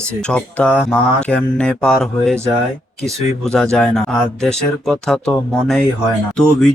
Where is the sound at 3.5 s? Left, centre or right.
Centre.